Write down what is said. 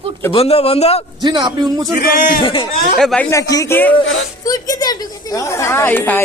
বন্ধু বন্ধু। জি না, আপনি উন্মোচন করেন। এ বাইক না কি কি? High high.